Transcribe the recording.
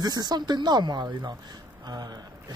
This is something normal, you know.